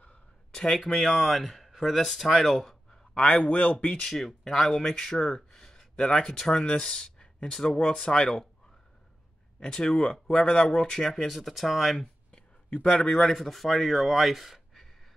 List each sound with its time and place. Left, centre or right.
0.5 s speech: centre
3.2 s a man's voice: left
4.0 s speech: centre
9.6 s speech: centre
12.3 s a sound: left
12.8 s speech: centre
13.1 s speech: centre